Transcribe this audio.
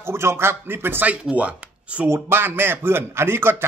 คุณผู้ชมครับนี่เป็นไส้อั่วสูตรบ้านแม่เพื่อนอันนี้ก็